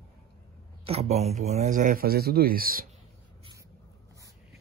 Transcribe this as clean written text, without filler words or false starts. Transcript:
Tá bom, vô, nós vai fazer tudo isso.